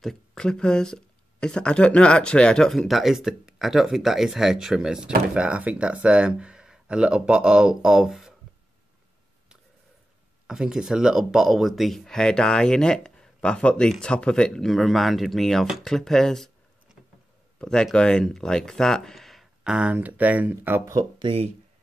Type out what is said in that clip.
The clippers, is that, I don't know actually, I don't think that is hair trimmers, to be fair. I think that's a little bottle of, I think it's a little bottle with the hair dye in it. But I thought the top of it reminded me of clippers. But they're going like that. And then I'll put the